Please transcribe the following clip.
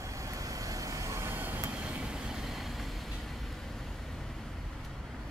(no speech)